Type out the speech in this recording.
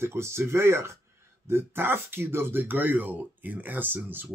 Was tzeveach. The tafkid of the goyal, in essence,